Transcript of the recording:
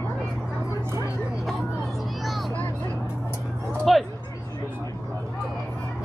Play.